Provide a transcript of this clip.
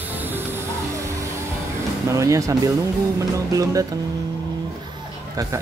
Menunya sambil nunggu menu belum datang. Kakak.